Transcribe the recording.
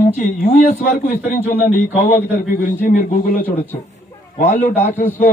నుంచి యుఎస్ వరకు విస్తరించి ఉందండి ఈ కౌవాక్ థెరపీ గురించి. మీరు గూగుల్లో చూడొచ్చు. వాళ్ళు డాక్టర్స్.